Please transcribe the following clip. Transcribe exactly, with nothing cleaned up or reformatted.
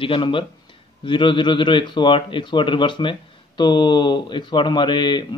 का number zero zero zero एक सौ आठ, एक सौ आठ रिवर्स में, तो एक सौ आठ हमारे।